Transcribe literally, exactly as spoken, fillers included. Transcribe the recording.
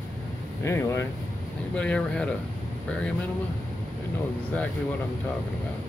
Anyway, anybody ever had a barium enema? They know exactly what I'm talking about.